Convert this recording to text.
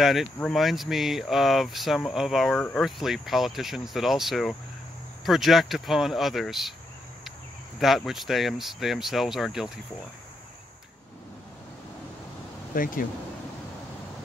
That it reminds me of some of our earthly politicians that also project upon others that which they themselves are guilty for. Thank you.